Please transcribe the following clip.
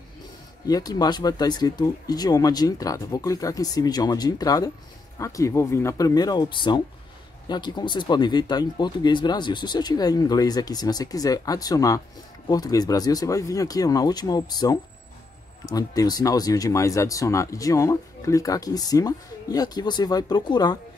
E aqui embaixo vai estar escrito idioma de entrada. Vou clicar aqui em cima, idioma de entrada. Aqui vou vir na primeira opção. E aqui, como vocês podem ver, está em português Brasil. Se você tiver em inglês aqui em cima, você quiser adicionar português Brasil, você vai vir aqui na última opção, onde tem o sinalzinho de mais, adicionar idioma, clicar aqui em cima e aqui você vai procurar.